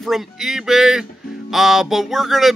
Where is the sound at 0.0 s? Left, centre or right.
Centre.